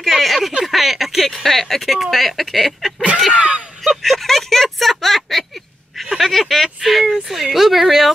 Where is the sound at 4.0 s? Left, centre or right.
Centre.